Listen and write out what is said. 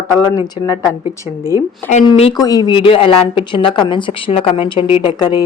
హోటల్లో నించున్నట్టు అనిపించింది. అండ్ మీకు ఈ వీడియో ఎలా అనిపించిందో కమెంట్ సెక్షన్లో కమెంట్ చేయండి.